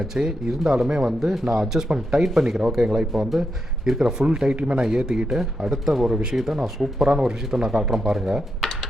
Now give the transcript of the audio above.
இருந்தாலுமே வந்து நான் அட்ஜஸ்ட் பண்ணி டைட் பண்ணிக்கிறேன், ஓகேங்களா. இப்போ வந்து இருக்கிற ஃபுல் டைட்லையுமே நான் ஏற்றிக்கிட்டு அடுத்த ஒரு விஷயத்தை நான் சூப்பரான ஒரு விஷயத்தை நான் காட்டுறேன் பாருங்கள்.